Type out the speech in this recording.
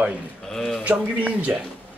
Cam gibi ince.